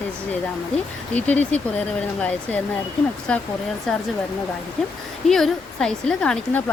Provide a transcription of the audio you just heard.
ചെയ്താൽ മതി. DTDC courier വഴി നമ്മൾ അയച്ചു തരുന്നതായിരിക്കും. Extra courier charge വരുന്നതായിരിക്കും. ഈ ഒരു സൈസിൽ കാണിക്കുന്ന.